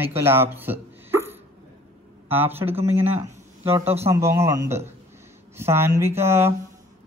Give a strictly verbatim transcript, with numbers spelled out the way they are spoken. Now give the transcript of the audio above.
Abs abs എടുക്കുമ്പോൾ ഇങ്ങനെ lot of സംഭവങ്ങളുണ്ട്. സാൻവിക.